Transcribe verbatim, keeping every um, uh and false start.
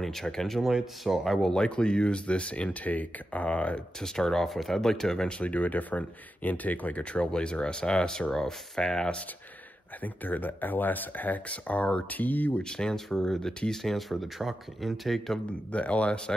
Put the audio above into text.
Any check engine lights, so I will likely use this intake uh, to start off with. I'd like to eventually do a different intake, like a Trailblazer S S or a Fast. I think they're the L S X R T, which stands for, the T stands for the truck intake of the L S